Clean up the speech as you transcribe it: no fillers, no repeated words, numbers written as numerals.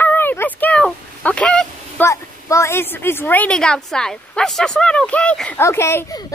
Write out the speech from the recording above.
All right, let's go. Okay? But it's raining outside. Let's just run, okay? Okay.